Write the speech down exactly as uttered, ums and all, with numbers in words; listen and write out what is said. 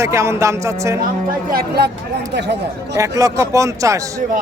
কেমন দাম চাচ্ছেন? এক লাখ পঞ্চাশ হাজার। এক লক্ষ পঞ্চাশ।